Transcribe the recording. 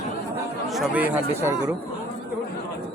সবই হাড্ডি সার গরু।